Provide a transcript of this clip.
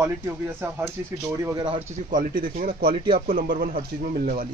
Quality होगी, जैसे आप हर चीज़ की डोरी वगैरह हर चीज़ की क्वालिटी देखेंगे ना, क्वालिटी आपको नंबर 1 हर चीज़ में मिलने वाली है।